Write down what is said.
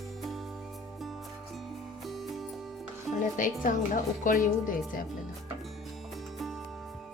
आणि आता एक चांगला उकळ येऊ द्यायचा आहे आपल्याला.